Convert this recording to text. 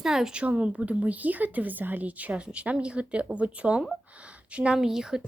Знаю, в чому ми будемо їхати взагалі, чесно. Чи нам їхати в цьому, чи нам їхати.